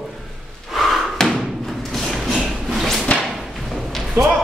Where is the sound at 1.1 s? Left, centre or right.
Centre.